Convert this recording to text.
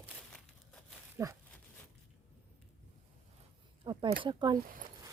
นะ เอาไปซะก่อน